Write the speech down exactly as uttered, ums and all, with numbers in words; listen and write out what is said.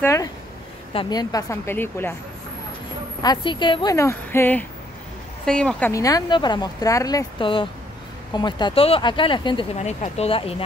También pasan películas. Así que bueno, eh, seguimos caminando para mostrarles todo cómo está todo. Acá la gente se maneja toda en